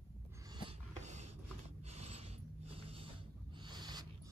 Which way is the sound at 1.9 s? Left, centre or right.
Centre.